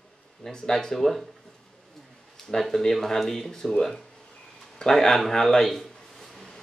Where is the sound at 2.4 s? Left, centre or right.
Centre.